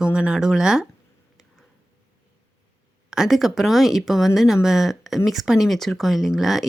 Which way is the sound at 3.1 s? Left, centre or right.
Centre.